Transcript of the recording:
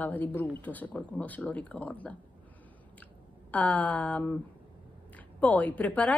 Di brutto, se qualcuno se lo ricorda. Poi preparare.